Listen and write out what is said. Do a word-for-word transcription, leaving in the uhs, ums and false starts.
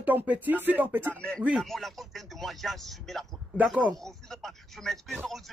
Ton petit, si ton petit, oui. La, la faute vient de moi, j'ai assumé la faute. D'accord. Je ne refuse pas. Je m'excuse aux